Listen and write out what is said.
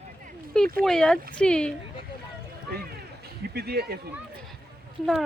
তুই পড়ে যাচ্ছি। এই হিপি দিয়ে এসে। না।